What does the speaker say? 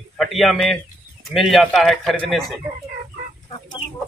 हटिया में मिल जाता है खरीदने से।